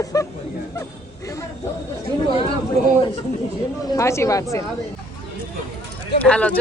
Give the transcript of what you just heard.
સાચી વાત છે. હાલો.